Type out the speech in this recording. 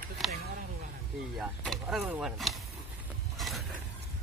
Tengok orang rumah nanti. Iya, tengok orang rumah nanti.